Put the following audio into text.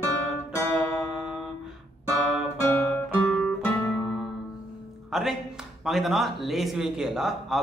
ටා පා පා පා පා. හරිනේ? මං හිතනවා ලේසි වෙයි කියලා.